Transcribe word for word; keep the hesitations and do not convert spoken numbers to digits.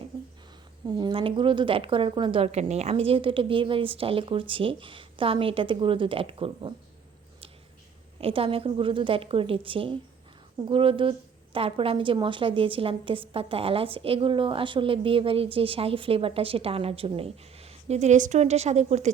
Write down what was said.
মানে গুঁড়ো দুধ অ্যাড করার কোনো দরকার নেই। আমি যেহেতু এটা বিয়েবাড়ির স্টাইলে করছি, তো আমি এটাতে গুঁড়ো দুধ অ্যাড করব। এই তো আমি এখন গুঁড়ো দুধ অ্যাড করে নিচ্ছি। গুঁড়ো দুধ, তারপর আমি যে মশলা দিয়েছিলাম তেজপাতা, এলাচ, এগুলো আসলে বিয়েবাড়ির যে শাহি ফ্লেভারটা সেটা আনার জন্যই। যদি রেস্টুরেন্টের সাথে করতে